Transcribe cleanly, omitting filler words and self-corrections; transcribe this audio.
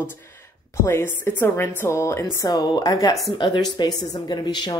Place. It's a rental, and so I've got some other spaces I'm going to be showing.